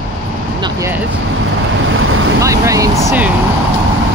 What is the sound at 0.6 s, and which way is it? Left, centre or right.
Speech, centre.